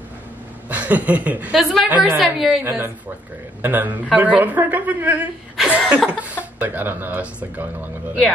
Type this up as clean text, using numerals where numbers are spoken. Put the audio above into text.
This is my first time hearing this. And then fourth grade. And then they both broke up with me. Like, I don't know, I was just like going along with it. Yeah.